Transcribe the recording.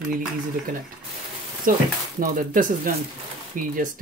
Really easy to connect. So now that this is done, we just